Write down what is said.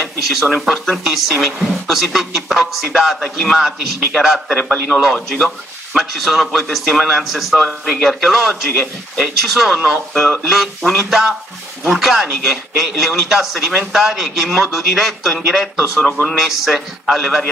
Ci sono importantissimi cosiddetti proxy data climatici di carattere palinologico, ma ci sono poi testimonianze storiche e archeologiche, ci sono le unità vulcaniche e le unità sedimentarie che in modo diretto e indiretto sono connesse alle